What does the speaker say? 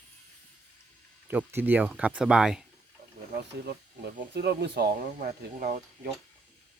จบทีเดียวขับสบาย เหมือนเราซื้อรถเหมือนผมซื้อรถมือสองเนอะมาถึงเรายก